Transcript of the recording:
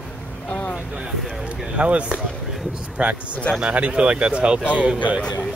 How was just practice and whatnot? How do you feel like that's helped you?